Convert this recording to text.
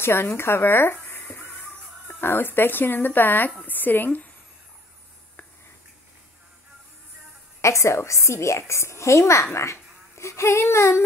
Baekhyun cover with Baekhyun in the back sitting. EXO, CBX. Hey Mama. Hey Mama.